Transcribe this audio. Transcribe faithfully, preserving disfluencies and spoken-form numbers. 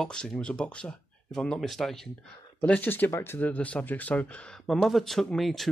Boxing. He was a boxer, if I'm not mistaken. But let's just get back to the, the subject. So my mother took me to